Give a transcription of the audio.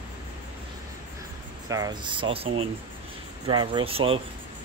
Sorry, I just saw someone drive real slow.